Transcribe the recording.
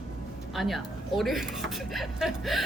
아니야. 어릴 때.